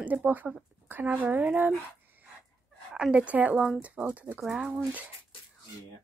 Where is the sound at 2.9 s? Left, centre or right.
Centre.